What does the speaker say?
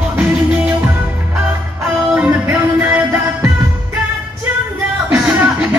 늙은 oh, 나 변하나요? 다 똑같죠. No.